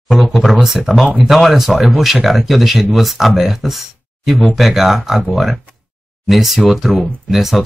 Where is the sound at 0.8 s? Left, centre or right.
Right.